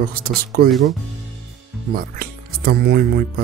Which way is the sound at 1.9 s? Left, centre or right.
Right.